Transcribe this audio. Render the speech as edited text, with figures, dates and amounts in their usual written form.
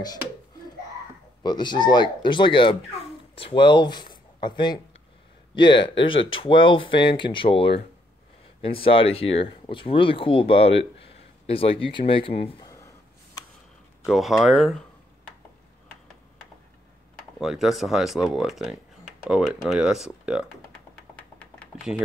But this is like, there's like a 12, I think. Yeah, there's a 12 fan controller inside of here. What's really cool about it is like you can make them go higher. Like that's the highest level, I think. Oh wait, no, yeah, that's, yeah. You can hear.